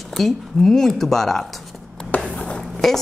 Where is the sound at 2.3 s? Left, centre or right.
Left.